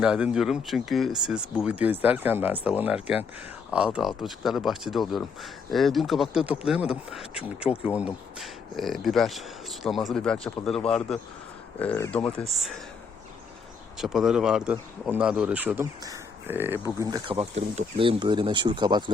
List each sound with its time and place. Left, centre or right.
0.0 s speech: centre
14.0 s speech: centre